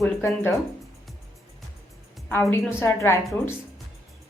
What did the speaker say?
गुलकंद, आवडीनुसार ड्रायफ्रूट्स.